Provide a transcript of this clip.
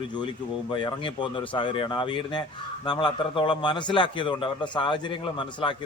ജോലിക്ക് പോകുമ്പോൾ ഇറങ്ങിപ്പോകുന്ന ഒരു സാഹചര്യമാണ്. ആ വീടിനെ നമ്മൾ അത്രത്തോളം മനസ്സിലാക്കിയതുകൊണ്ട്, അവരുടെ സാഹചര്യങ്ങൾ മനസ്സിലാക്കിയത്.